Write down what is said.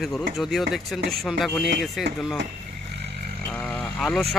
গরু। যদিও দেখছেন যে সন্ধ্যা ঘনিয়ে গেছে, এর জন্য আলো।